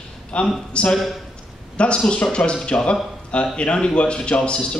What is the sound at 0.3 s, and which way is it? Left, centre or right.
Speech, left.